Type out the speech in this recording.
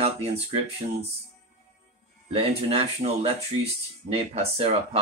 Out the inscriptions, "L'international lettriste ne passera pas."